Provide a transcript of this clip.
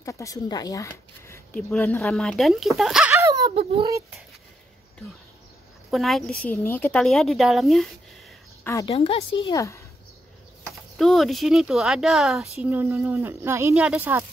Kata Sunda ya. Di bulan Ramadan kita ngabuburit. Tuh. Aku naik di sini, kita lihat di dalamnya ada nggak sih ya? Tuh di sini tuh ada si nunu. Nah, ini ada satu.